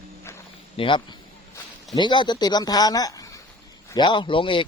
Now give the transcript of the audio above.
นี่ครับ อันนี้ก็จะติดลำธารนะ เดี๋ยวลงอีก